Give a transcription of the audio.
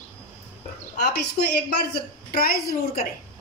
आप इसको एक बार ट्राई ज़रूर करें।